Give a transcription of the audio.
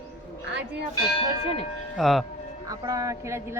આ જે આ પથ્થર છે ને, આપણા ખેડા જિલ્લા.